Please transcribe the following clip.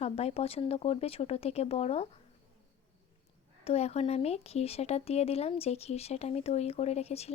সবাই পছন্দ করবে, ছোট থেকে বড়। তো এখন আমি খিরসাটা দিয়ে দিলাম, যে খিরসাটা আমি তৈরি করে রেখেছিলাম।